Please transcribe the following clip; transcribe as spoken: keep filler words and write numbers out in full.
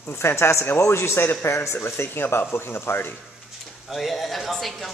Fantastic. And what would you say to parents that were thinking about booking a party? Oh yeah, I would say go.